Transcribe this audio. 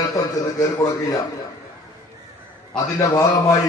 ചെന്ന് കയറി കൊടുക്കുകയാണ്. അതിന്റെ ഭാഗമായി.